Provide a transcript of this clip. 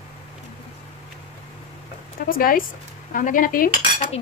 Tapos guys, lagyan natin toppings.